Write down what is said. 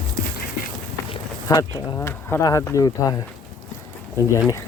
7, 7:30 જેવું થાય. જગ્યાને.